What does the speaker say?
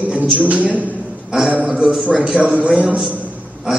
And Julian. I have my good friend Kelly Williams. I